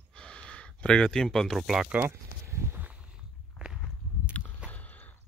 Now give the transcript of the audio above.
Pregătim pentru placă.